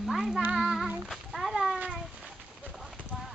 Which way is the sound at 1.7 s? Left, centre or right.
Centre.